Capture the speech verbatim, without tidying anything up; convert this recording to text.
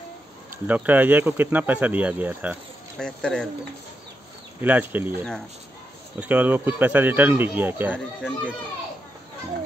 Doctor Ajay को कितना पैसा दिया गया था? पचहत्तर हज़ार रुपये इलाज के लिए। हाँ। उसके बाद वो कुछ पैसा रिटर्न भी किया क्या? हाँ, रिटर्न किए थे।